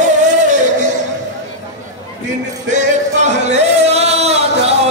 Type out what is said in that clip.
दिन से पहले आ।